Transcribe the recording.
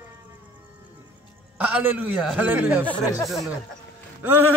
Hallelujah, hallelujah. Praise the Lord.